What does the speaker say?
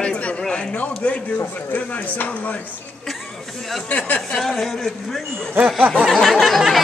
I know they do, but then I sound like a fat-headed gringo.